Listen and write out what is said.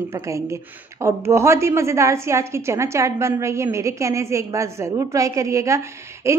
पकाएंगे। और बहुत ही मज़ेदार सी आज की चना चाट बन रही है। मेरे कहने से एक बार ज़रूर ट्राई करिएगा।